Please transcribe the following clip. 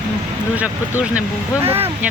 Дуже потужний був вибух.